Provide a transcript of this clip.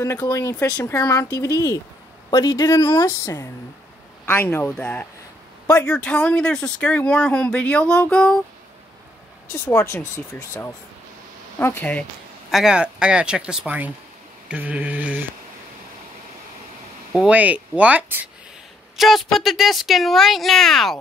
The Nickelodeon Fish and Paramount DVD. But he didn't listen. I know that. But you're telling me there's a Scary Warner Home Video logo? Just watch and see for yourself. Okay. I gotta check the spine. Wait, what? Just put the disc in right now!